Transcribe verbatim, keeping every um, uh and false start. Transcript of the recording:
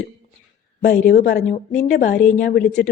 ഭൈരവ് പറഞ്ഞു, നിന്റെ ഭാര്യയെ ഞാൻ വിളിച്ചിട്ട്.